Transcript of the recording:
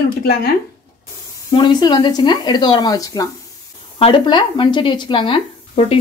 விட்டுக்கலாங்க. 3 விசில் வந்துச்சுங்க. எடுத்து ஓரமாக வச்சுக்கலாம். அடுப்பில் மண்சட்டி வச்சுக்கலாங்க. ஒரு டீ.